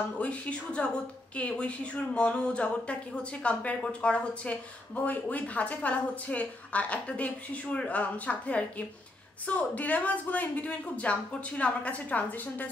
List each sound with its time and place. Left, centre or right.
0.2 s speech: left